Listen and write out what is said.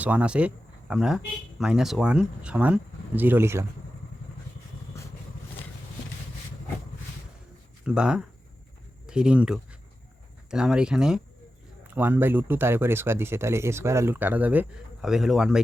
One আছে, আমরা -1 সমান 0 লিখলাম, বা থ্রি ইন্টু, তাহলে আমার এখানে 1 বাই রুট 2 তার উপর স্কোয়ার দিছে, তাহলে স্কোয়ার আর রুট কাটা যাবে, হবে হলো ওয়ান বাই।